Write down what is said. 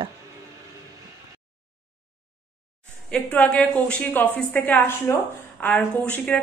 একটু আগে কৌশিক অফিস থেকে আসলো, আর কৌশিকের।